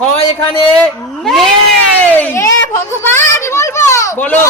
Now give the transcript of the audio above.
6 এখানে নেই। এ ভগবান, বলবো। বলো।